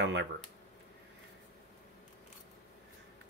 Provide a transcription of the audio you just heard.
Lever.